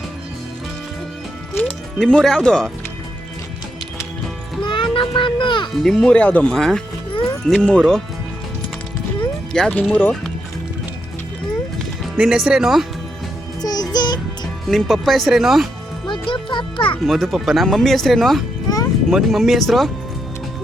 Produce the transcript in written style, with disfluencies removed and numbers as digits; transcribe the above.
ನಿಮ್ಮೂರು ಯಾವುದು? ನಿಮ್ಮೂರು ಯಾವುದಮ್ಮ? ನಿಮ್ಮೂರು ಯಾವ್ದು? ನಿಮ್ಮೂರು? ನಿನ್ನ ಹೆಸರೇನು? ನಿಮ್ಮ ಪಪ್ಪ ಹೆಸರೇನು? ಮಧು ಪಪ್ಪನ. ಮಮ್ಮಿ ಹೆಸರೇನು? ಮಮ್ಮಿ ಹೆಸರು?